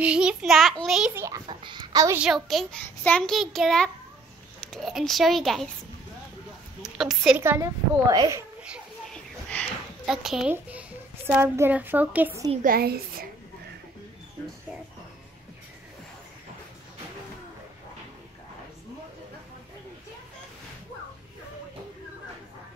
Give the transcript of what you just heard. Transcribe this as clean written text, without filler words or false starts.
He's not lazy. I was joking. So I'm going to get up and show you guys. I'm sitting on the floor. Okay, so I'm going to focus you guys. Here.